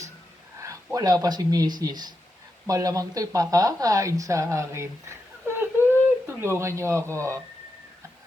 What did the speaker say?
Wala pa si Mrs. Malamang to'y pakakain sa akin. Tulungan niyo ako.